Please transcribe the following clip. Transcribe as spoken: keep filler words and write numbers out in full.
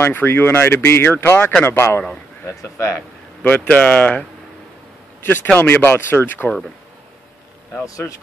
For you and I to be here talking about him. That's a fact. But uh, just tell me about Serge Corbin. Now, Serge.